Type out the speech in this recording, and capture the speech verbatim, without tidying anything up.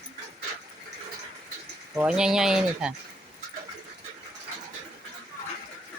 กอใหญ่ๆนี่ค่ะ